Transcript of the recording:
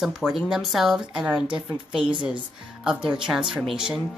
Supporting themselves and are in different phases of their transformation.